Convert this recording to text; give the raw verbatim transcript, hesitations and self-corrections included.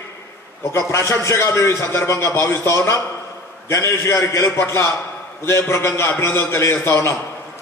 ఒక ప్రశంసగా మేము ఈ సందర్భంగా భావిస్తా ఉన్నాం. గణేష్ గారి గెలుపు పట్ల హృదయపూర్వకంగా అభినందనలు తెలియజేస్తా ఉన్నాం.